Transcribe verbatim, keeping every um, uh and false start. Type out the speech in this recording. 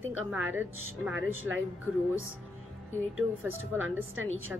Think a marriage marriage life grows. You need to first of all understand each other.